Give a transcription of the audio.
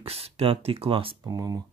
Пятый класс, по-моему.